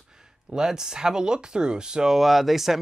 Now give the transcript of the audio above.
Let's have a look through. So they sent